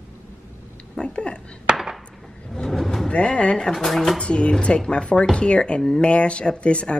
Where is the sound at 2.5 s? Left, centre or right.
Centre.